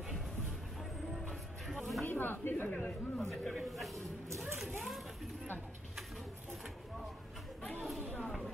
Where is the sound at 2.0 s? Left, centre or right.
Left.